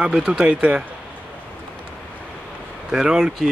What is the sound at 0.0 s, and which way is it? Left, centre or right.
Speech, centre.